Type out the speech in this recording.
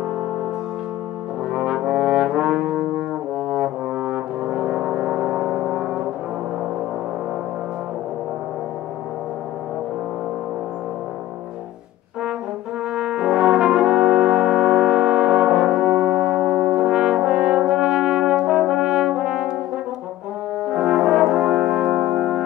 (no speech)